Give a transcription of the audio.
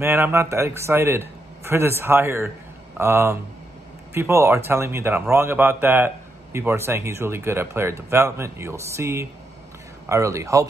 Man, I'm not that excited for this hire. People are telling me that I'm wrong about that. People are saying he's really good at player development. You'll see. I really hope